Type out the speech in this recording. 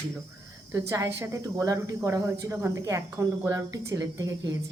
তো চায়ের সাথে একটু গোলা রুটি করা হয়েছিল, ওখান থেকে এক খণ্ড গোলা রুটি ছেলের থেকে খেয়েছি।